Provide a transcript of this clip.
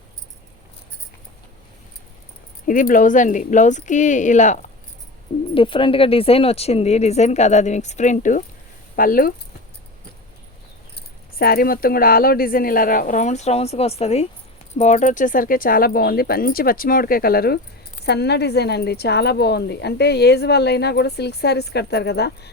ఇది బ్లౌజ్ అండి. బ్లౌజ్కి ఇలా డిఫరెంట్గా డిజైన్ వచ్చింది. డిజైన్ కాదు అది, మిక్స్ ప్రింట్. పళ్ళు, శారీ మొత్తం కూడా all over design ఇలా రౌండ్స్ రౌండ్స్గా వస్తుంది. బార్డర్ వచ్చేసరికి చాలా బాగుంది. మంచి పచ్చి మామిడికాయ కలరు, సన్న డిజైన్ అండి, చాలా బాగుంది. అంటే ఏజ్ వాళ్ళైనా కూడా సిల్క్ శారీస్ కడతారు కదా.